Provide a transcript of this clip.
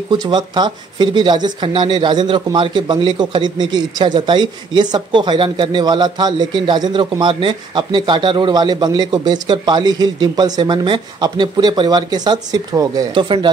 कुछ वक्त था, फिर भी राजेश खन्ना ने राजेंद्र कुमार के बंगले को खरीदने की इच्छा जताई। ये सबको हैरान करने वाला था, लेकिन राजेंद्र कुमार ने अपने काटा रोड वाले बंगले को बेचकर पाली हिल डिम्पल सेमन में अपने पूरे परिवार के साथ शिफ्ट हो गए। तो फ्रेंड,